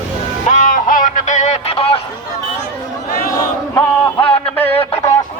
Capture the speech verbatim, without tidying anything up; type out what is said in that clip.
মহান মে দিবস, মহান মে দিবস।